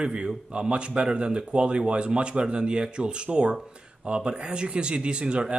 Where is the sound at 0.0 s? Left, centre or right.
Right.